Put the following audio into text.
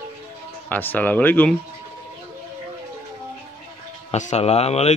Assalamualaikum. Assalamualaikum.